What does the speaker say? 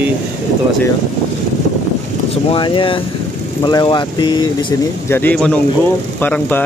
Itu masih ya. Semuanya melewati di sini. Jadi menunggu barang-barang.